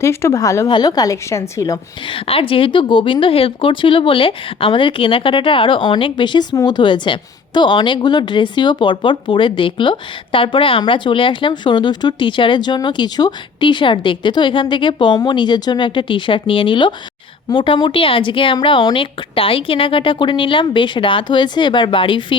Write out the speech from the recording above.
যথেষ্ট ভালো ভালো কালেকশান ছিল। আর যেহেতু গোবিন্দ হেল্প করছিল বলে আমাদের কেনাকাটাটা আরও অনেক বেশি স্মুথ হয়েছে। তো অনেকগুলো ড্রেসইও পরপর পরে দেখলো। তারপরে আমরা চলে আসলাম সোনুদুষ্টুর টিচারের জন্য কিছু টি শার্ট দেখতে। তো এখান থেকে পমও নিজের জন্য একটা টি শার্ট নিয়ে নিল। মোটামুটি আজকে আমরা অনেকটাই কেনাকাটা করে নিলাম। বেশ রাত হয়েছে, এবার বাড়ি।